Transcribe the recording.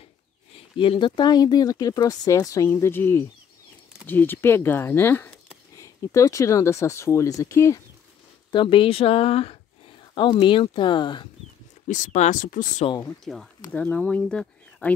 E ele ainda tá ainda naquele processo ainda de pegar, né? Então, eu tirando essas folhas aqui, também já aumenta o espaço pro sol. Aqui, ó, ainda